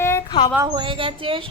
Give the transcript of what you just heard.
খাওয়া হয়ে গেছে।